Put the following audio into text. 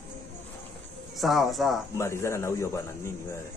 Sawa sawa. Malizana na huyo bwana nini wewe.